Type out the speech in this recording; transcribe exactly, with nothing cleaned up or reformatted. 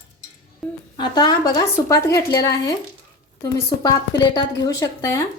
आता बघा, सुपात घेतलेला आहे. तुम्ही सुपात, प्लेटात घेऊ शकताय.